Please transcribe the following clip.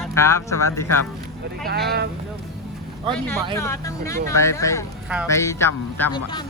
ครับ สวัสดีครับ สวัสดีครับ อ๋อนี่บ่ไอ้ ไปจำ